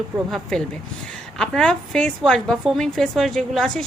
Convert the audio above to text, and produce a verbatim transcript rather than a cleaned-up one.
প্রভাব ফেলবে। আপনারা ফেস ওয়াশ বা ফোমিং ফেস ওয়াশ যেগুলো আছে।